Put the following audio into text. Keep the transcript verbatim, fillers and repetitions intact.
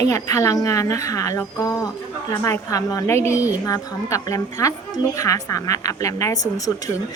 ประหยัดพลังงานนะคะ แล้วก็ระบายความร้อนได้ดี มาพร้อมกับแรม Plus ลูกค้าสามารถอัพแรมได้สูงสุดถึง